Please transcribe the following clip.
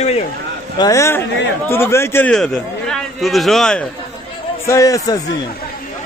Ah, é? Tudo bem, querida? Tudo jóia? Isso aí, Cezinha.